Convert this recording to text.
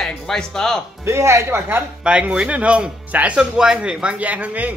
Hàng của Store. Đi hàng cho bạn Khánh, bạn Nguyễn Đình Hùng, xã Xuân Quang, huyện Văn Giang, Hưng Yên.